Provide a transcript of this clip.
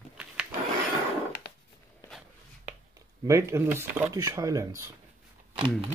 Made in the Scottish Highlands.